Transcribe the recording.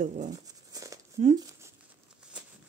М?